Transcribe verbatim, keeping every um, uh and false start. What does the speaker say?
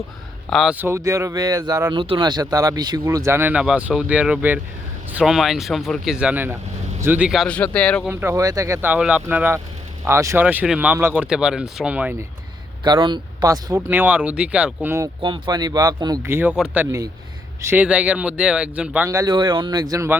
Saudi আরবে যারা নতুন আসে তারা বিষয়গুলো জানে না বা সৌদি আরবের শ্রম আইন সম্পর্কে জানে না। যদি কারোর সাথে এরকমটা হয়ে থাকে তাহলে আপনারা সরাসরি মামলা করতে পারেন শ্রম আইনে, কারণ পাসপোর্ট নেওয়ার অধিকার কোনো কোম্পানি বা কোনো গৃহকর্তার নেই। সেই জায়গার মধ্যে একজন বাঙালি হয়ে অন্য একজন।